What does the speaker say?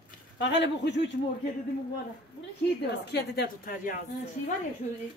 Bak hele bu kuş uçmuyor, kedi değil mi bu ara? Kedi. Kız kedi de tutar yazdı. Şey var ya şu.